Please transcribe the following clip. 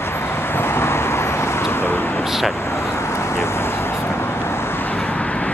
ちょっと運動したりっていう感じですかね。